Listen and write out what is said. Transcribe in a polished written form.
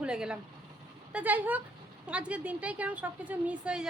ভুলে গেলাম। তা যাই হোক, আজকের দিনটাই কেমন সব কিছু মিস হয়ে।